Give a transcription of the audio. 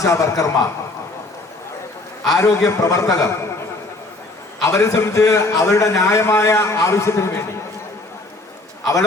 വർക്കർമാർ, ആരോഗ്യ പ്രവർത്തകർ, അവരെ സംബന്ധിച്ച് അവരുടെ ന്യായമായ ആവശ്യത്തിന് വേണ്ടി അവരുടെ.